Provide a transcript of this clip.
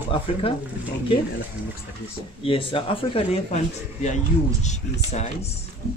Africa. Okay. Yes, African elephants, they are huge in size.